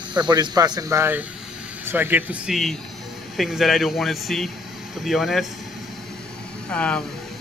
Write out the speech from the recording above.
Everybody's passing by, so I get to see things that I don't want to see, to be honest.